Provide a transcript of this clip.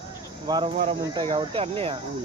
వారం వారం ఉంటాయి కాబట్టి అన్నీ.